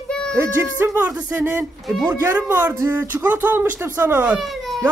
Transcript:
Cipsin vardı senin. Burgerin vardı. Çikolata almıştım sana. Evet. Ya.